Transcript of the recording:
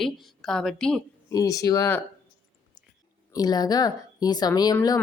కాబట్టి ఈ శివ ఇలాగా ఈ సమయంలో.